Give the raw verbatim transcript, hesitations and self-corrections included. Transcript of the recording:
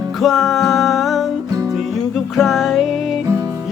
ขวางจะอยู่กับใคร